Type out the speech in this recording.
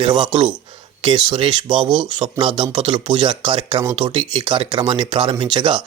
నిర్వాహకులు కె సురేష్ బాబు, స్వప్న దంపతులు పూజా కార్యక్రమంతో ఈ కార్యక్రమాన్ని ప్రారంభించగా.